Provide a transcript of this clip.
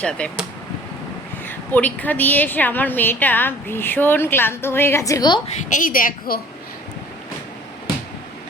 সাথে। পরীক্ষা দিয়ে এসে আমার মেয়েটা ভীষণ ক্লান্ত হয়ে গেছে গো। এই দেখো।